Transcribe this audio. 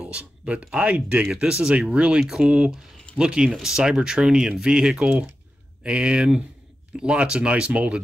But I dig it. This is a really cool looking Cybertronian vehicle and lots of nice molded